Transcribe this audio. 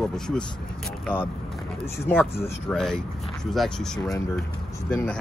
She's marked as a stray. She was actually surrendered. She's been in a